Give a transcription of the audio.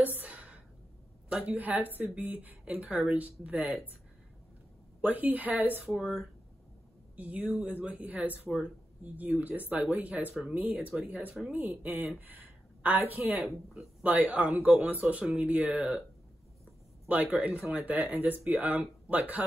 Just like, you have to be encouraged that what he has for you is what he has for you. Just like what he has for me is what he has for me. And I can't like go on social media like or anything like that and just be like